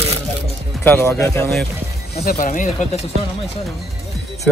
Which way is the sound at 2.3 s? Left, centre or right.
Left.